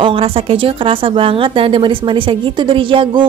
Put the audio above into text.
Rasa keju kerasa banget dan ada manis-manisnya gitu dari jagung.